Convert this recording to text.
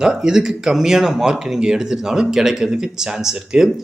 இதுக்கு கம்மியான மார்க் நீங்கள் எடுத்துட்டாலும் கிடைக்கிறதுக்கு சான்ஸ் இருக்குது.